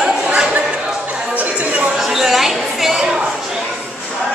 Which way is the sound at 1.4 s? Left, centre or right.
Right.